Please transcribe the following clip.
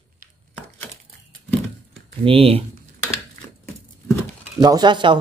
Ini nggak usah jauh.